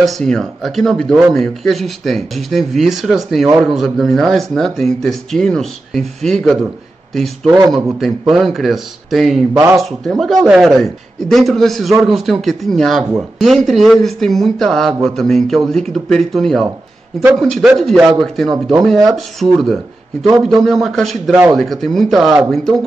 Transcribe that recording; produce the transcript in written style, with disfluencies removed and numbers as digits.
Assim, ó, aqui no abdômen, o que que a gente tem? A gente tem vísceras, tem órgãos abdominais, né? Tem intestinos, tem fígado, tem estômago, tem pâncreas, tem baço, tem uma galera aí. E dentro desses órgãos tem o quê? Tem água. E entre eles tem muita água também, que é o líquido peritoneal. Então a quantidade de água que tem no abdômen é absurda. Então o abdômen é uma caixa hidráulica, tem muita água. Então